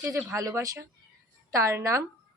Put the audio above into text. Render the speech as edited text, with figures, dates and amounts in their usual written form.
যে ভালোবাসা, তার নাম।